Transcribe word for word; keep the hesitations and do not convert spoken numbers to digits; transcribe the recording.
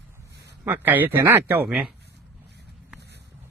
มาไก่แถหน้าเจ้าแหม่